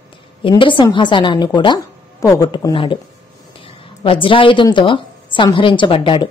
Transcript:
ఇంద్రసింహాసనాన్ని కూడా పోగొట్టుకున్నాడు. వజ్రాయుధంతో సంహరించబడ్డాడు.